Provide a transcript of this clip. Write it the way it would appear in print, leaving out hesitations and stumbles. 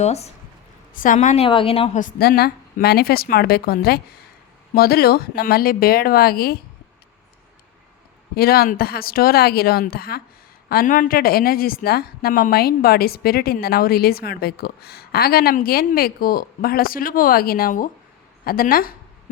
ಸಾಮಾನ್ಯವಾಗಿ ನಾವು ಹೊಸದನ್ನು ಮ್ಯಾನಿಫೆಸ್ಟ್ ಮಾಡಬೇಕು ಅಂದರೆ ಮೊದಲು ನಮ್ಮಲ್ಲಿ ಬೇಡವಾಗಿ ಇರೋ ಅಂತಹ, ಸ್ಟೋರ್ ಆಗಿರೋ ಅಂತಹ ಅನ್ವಾಂಟೆಡ್ ಎನರ್ಜೀಸ್ನ ನಮ್ಮ ಮೈಂಡ್, ಬಾಡಿ, ಸ್ಪಿರಿಟಿಂದ ನಾವು ರಿಲೀಸ್ ಮಾಡಬೇಕು. ಆಗ ನಮಗೇನು ಬೇಕು, ಬಹಳ ಸುಲಭವಾಗಿ ನಾವು ಅದನ್ನು.